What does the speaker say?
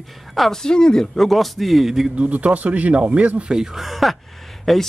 Ah, vocês já entenderam. Eu gosto do troço original, mesmo feio. É isso.